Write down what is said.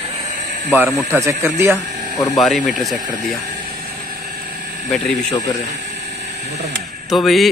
बाहर मुट्ठा चेक कर दिया और बाहर मीटर चेक कर दिया, बैटरी भी शो कर रहा है। तो भाई।